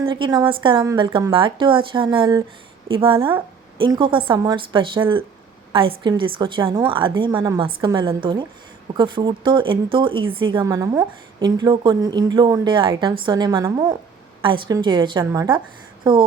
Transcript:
అందరికీ నమస్కారం. Welcome back to our channel. ఇవాళ ఇంకొక summer special ice cream తీసుకొచ్చాను. అదే మన మస్క్ మెలన్తోని ఒక ఫ్రూట్తో ఎంతో ఈజీగా మనము ఇంట్లో ఉండే ఐటమ్స్తోనే మనము ఐస్ క్రీమ్ చేయొచ్చు అనమాట. సో.